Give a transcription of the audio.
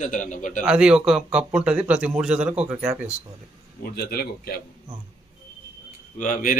జతలన్న బట్టలు? అది ఒక కప్పు ఉంటుంది, ప్రతి 3 జతలకు ఒక క్యాప్ వేసుకోవాలి. 3 జతలకు ఒక క్యాప్. అవును. వేరే.